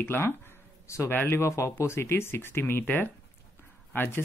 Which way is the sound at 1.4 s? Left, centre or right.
Left.